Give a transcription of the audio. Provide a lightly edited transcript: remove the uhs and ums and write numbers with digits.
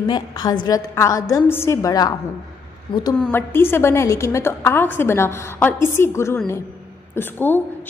मैं हज़रत आदम से बड़ा हूँ, वो तो मट्टी से बना है लेकिन मैं तो आग से बना। और इसी गुरूर ने उसको।